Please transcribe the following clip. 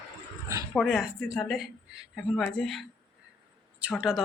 পরে আসছি তাহলে, এখন বাজে 6টা 10।